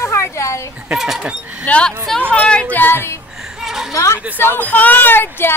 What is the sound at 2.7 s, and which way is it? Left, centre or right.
Speech, left.